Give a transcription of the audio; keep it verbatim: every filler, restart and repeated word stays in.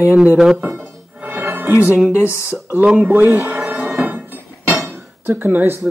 I ended up using this long boy. Took a nice little